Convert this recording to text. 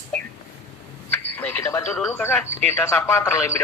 Baik, kita bantu dulu kakak, kita sapa terlebih.